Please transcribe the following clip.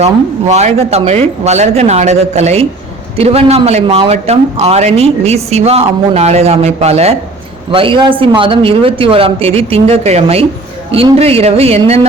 வாழ்க தமிழ், வளர்க நாடகக்கலை. திருவண்ணாமலை மாவட்டம் ஆரணி we. Siva Ammu நாடக அமைப்பாளர். வைகாசி மாதம் 21ஆம் தேதி திங்கட்கிழமை இன்று இரவு என்னென்ன